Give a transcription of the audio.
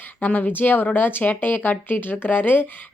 நம்ம விஜய் அவரோட சேட்டையை காட்டிகிட்டு இருக்கிறாரு.